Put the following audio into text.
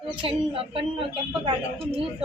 ಕಣ್ಣು ಕೆಂಪಗಾಗಿತ್ತು, ನೀರು.